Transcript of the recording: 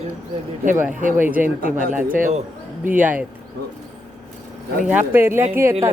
हे बघ, हे वैजयंती मालाचे बिया आहेत आणि ह्या पेरल्या की येतात.